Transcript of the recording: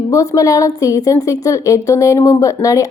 Big boss Malayalam season 6-ൽ എത്തുന്നതിന് മുമ്പ് നടി